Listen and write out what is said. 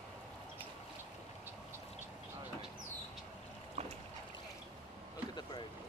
Alright. Okay. Look at the bird.